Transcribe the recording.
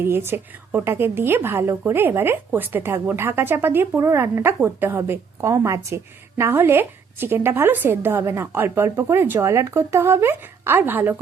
বেরিয়েছে। ওটাকে দিয়ে ভালো করে এবারে কষতে থাকবো। ঢাকা চাপা দিয়ে পুরো রান্নাটা করতে হবে, কম আছে, না হলে চিকেনটা ভালো সেদ্ধ হবে না। অল্প অল্প করে জল অ্যাড করতে হবে আর ভালো।